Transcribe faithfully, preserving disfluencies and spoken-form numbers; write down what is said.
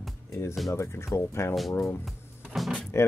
Is another control panel room. And